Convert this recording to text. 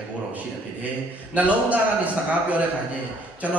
တန်ခိုးတော်ရှိတာဖြစ်တယ်။နှလုံးသားကနေစကားပြောတဲ့ခါကျရင်ကျွန်တော်။